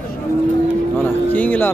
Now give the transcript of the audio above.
Mana keyingilar.